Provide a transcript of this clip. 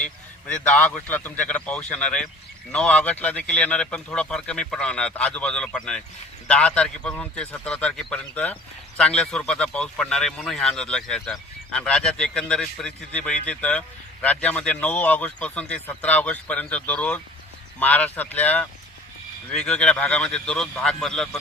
म्हणजे 10 ऑगस्टला तुमच्याकडे पाऊस येणार आहे. 9 ऑगस्टला देखील येणार आहे, पण थोडाफार कमी प्रमाणात आजूबाजूला पडणार आहे. 10 तारखेपासून ते 17 तारखेपर्यंत चांगल्या स्वरूपाचा पाऊस पडणार आहे, म्हणून ह्या अंदाज लक्षात घ्यायचा. आणि राज्यात एकंदरीत परिस्थिती बघितली तर राज्यामध्ये 9 ऑगस्टपासून ते 17 ऑगस्टपर्यंत दररोज महाराष्ट्रातल्या वेगवेगळ्या भागामध्ये दररोज भाग बदलत.